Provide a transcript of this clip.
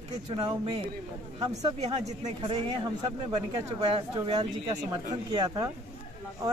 के चुनाव में हम सब यहाँ जितने खड़े हैं, हम सब ने वनिका चोबियाल जी का समर्थन किया था। और।